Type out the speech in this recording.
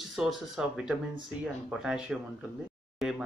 Sources of vitamin C and potassium ఉంటుంది.